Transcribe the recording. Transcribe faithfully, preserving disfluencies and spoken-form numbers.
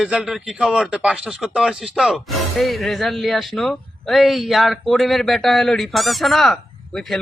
রেজাল্টের কি খবর? তুই পাস টাস করতে পারছিস তো? এই রেজাল্ট লিয়ে আসনো। এই ইয়ার করিমের বেটা হলো রিফাত আছে না, ওই ফেল।